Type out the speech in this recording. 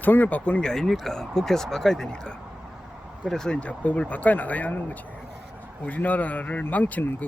대통령 바꾸는 게 아니니까 국회에서 바꿔야 되니까. 그래서 이제 법을 바꿔 나가야 하는 거지. 우리나라를 망치는 그.